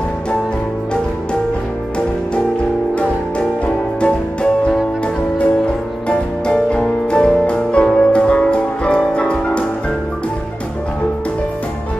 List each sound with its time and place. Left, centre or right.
3.0 s music: centre
6.0 s music: centre